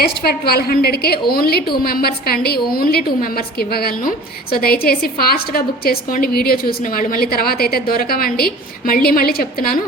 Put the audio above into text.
Just for 1200కే only 2 మెంబర్స్కి అండి, only 2 మెంబర్స్కి ఇవ్వగలను. సో దయచేసి ఫాస్ట్గా బుక్ చేసుకోండి వీడియో చూసిన వాళ్ళు, మళ్ళీ తర్వాత అయితే దొరకవండి, మళ్ళీ మళ్ళీ చెప్తున్నాను.